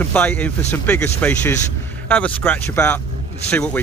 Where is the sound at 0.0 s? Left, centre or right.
Centre.